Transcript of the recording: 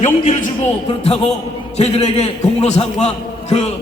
용기를 주고 그렇다고 저희들에게 공로상과 그.